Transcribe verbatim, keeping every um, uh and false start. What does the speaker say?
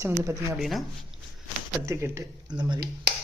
வந்து பார்த்திங்க அப்படின்னா பத்துக்கு எட்டு அந்த மாதிரி.